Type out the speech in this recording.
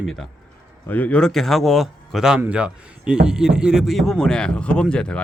요렇게 하고 그 다음 이제 이 부분에 흡음재 들어갈.